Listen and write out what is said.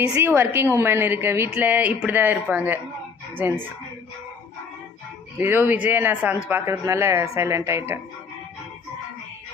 Busy working woman இருக்க வீட்டில் இப்படி தான் இருப்பாங்க ஜென்ஸ். ஏதோ விஜய் அண்ணா சாங்ஸ் பார்க்குறதுனால சைலண்ட் ஆகிட்டேன்.